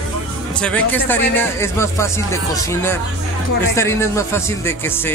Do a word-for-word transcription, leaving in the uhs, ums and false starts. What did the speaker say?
Se ve que esta harina es más fácil de cocinar. Correcto. Esta harina es más fácil de que se